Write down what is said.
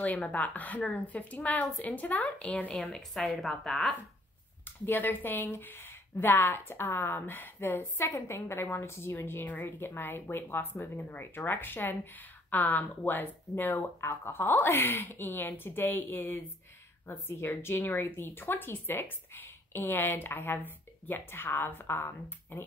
I'm about 150 miles into that and am excited about that. The other thing that, the second thing that I wanted to do in January to get my weight loss moving in the right direction was no alcohol. And today is, let's see here, January the 26th, and I have yet to have any